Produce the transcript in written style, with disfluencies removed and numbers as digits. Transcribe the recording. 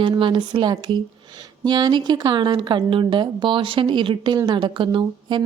ഞാൻ മനസ്സിലാക്കി. ജ്ഞാനിക്ക് കാണാൻ കണ്ണുണ്ട്, ഭോഷൻ ഇരുട്ടിൽ നടക്കുന്നു.